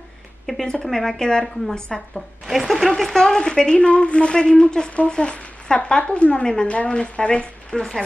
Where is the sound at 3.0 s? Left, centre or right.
Centre.